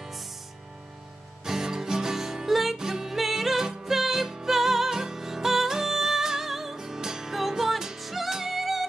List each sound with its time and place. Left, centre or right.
1.4 s music: centre
7.3 s music: centre